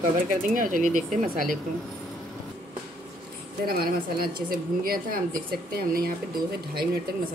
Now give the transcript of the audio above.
Cover कर देंगे और चलिए देखते हैं मसाले को। इधर हमारा मसाला अच्छे से भुन गया था। हम देख सकते हैं हमने यहाँ पे 2 से 2.5 मिनट तक मसाला।